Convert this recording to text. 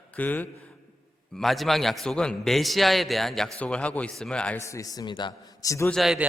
그 마지막 약속은 메시아에 대한 약속을 하고 있음을 알 수 있습니다. 지도자에 대한